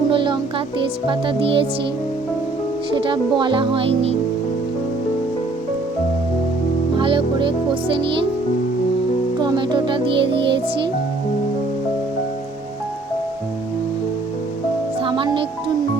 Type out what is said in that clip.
লঙ্কা তেজপাতা দিয়েছি, সেটা বলা হয়নি। ভালো করে কষে নিয়ে টমেটোটা দিয়ে দিয়েছি। সামান্য একটু নুন।